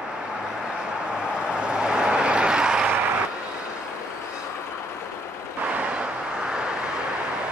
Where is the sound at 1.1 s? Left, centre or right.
Centre.